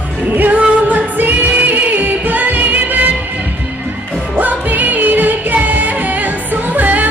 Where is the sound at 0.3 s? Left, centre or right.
Right.